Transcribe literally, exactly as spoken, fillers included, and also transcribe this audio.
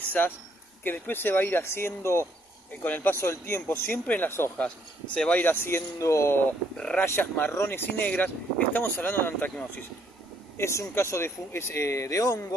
Que después se va a ir haciendo, eh, con el paso del tiempo, siempre en las hojas, se va a ir haciendo rayas marrones y negras. Estamos hablando de antracnosis. Es un caso de, es, eh, de hongo.